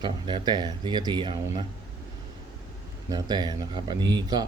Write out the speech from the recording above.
ก็แล้วแต่ที่จะตีเอานะ แล้วแต่นะครับ อันนี้ก็